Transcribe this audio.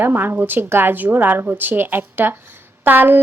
আর হচ্ছে গাজর আর হচ্ছে একটা তাল।